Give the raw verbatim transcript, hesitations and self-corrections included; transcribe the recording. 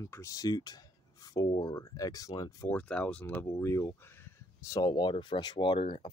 Pursuit four, excellent four thousand level reel, saltwater, freshwater.